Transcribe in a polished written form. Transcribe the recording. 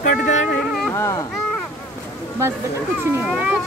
Cut जाएगा। हाँ बस बेटा कुछ नहीं होगा।